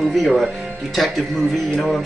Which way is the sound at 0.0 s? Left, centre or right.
Centre.